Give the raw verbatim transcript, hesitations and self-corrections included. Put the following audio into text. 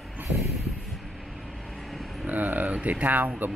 uh, thể thao gầm.